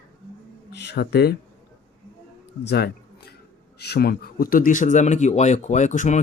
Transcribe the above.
সাথে যায় সমান, উত্তর দিকের সাথে যায় মানে কি ওয়াই অক্ষ, ওয়াই অক্ষ সমান।